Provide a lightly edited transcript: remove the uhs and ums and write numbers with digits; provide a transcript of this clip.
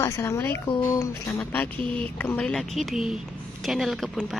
Assalamualaikum, selamat pagi. Kembali lagi di channel Kebun Pak.